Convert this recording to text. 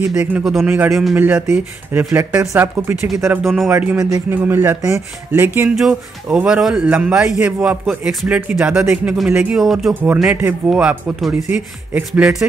देखने को दोनों ही गाड़ियों में मिल जाती है। रिफ्लेक्टर्स आपको पीछे की तरफ दोनों गाड़ियों में देखने को मिल जाते हैं, लेकिन जो ओवरऑल लंबाई है वो आपको एक्सब्लेड की ज़्यादा देखने को मिलेगी और जो हॉर्नेट है वो आपको थोड़ी सी एक्सब्लेड से